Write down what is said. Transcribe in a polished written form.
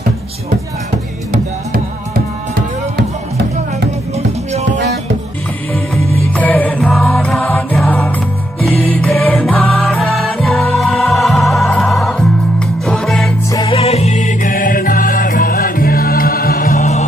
이게 나라냐, 이게 나라냐, 도대체 이게 나라냐.